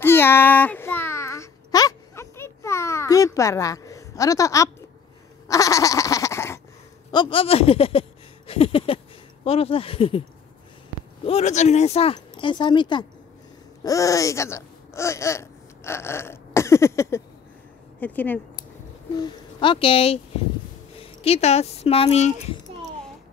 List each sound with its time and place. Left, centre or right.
0.0 s a sound: centre
5.5 s goat: centre
7.1 s speech: centre
11.2 s speech: left; by 18.4 s centre
19.1 s speech: centre